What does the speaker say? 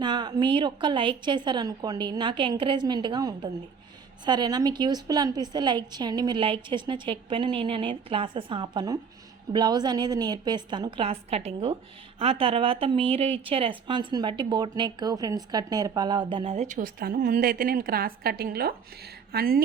మీరు ఒక్క లైక్ చేశారనుకోండి, నాకు ఎంకరేజ్మెంట్గా ఉంటుంది, సరేనా? మీకు యూస్ఫుల్ అనిపిస్తే లైక్ చేయండి. మీరు లైక్ చేసినా చేయకపోయినా నేను అనేది క్లాసెస్ ఆపను. బ్లౌజ్ అనేది నేర్పేస్తాను, క్రాస్ కటింగు. ఆ తర్వాత మీరు ఇచ్చే రెస్పాన్స్ని బట్టి boat neck, friends cut నేర్పాలా వద్దన్నది చూస్తాను. ముందైతే నేను క్రాస్ కటింగ్లో అన్ని.